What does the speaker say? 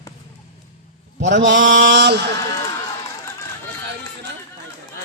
পরে বল।